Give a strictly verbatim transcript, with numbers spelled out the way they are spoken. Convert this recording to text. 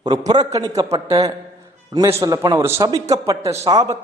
ஒரு புறக்கணிக்கப்பட்ட, உண்மை சொல்லப்போன ஒரு சபிக்கப்பட்ட சாப.